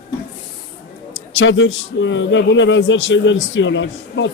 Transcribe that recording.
Çadır ve buna benzer şeyler istiyorlar.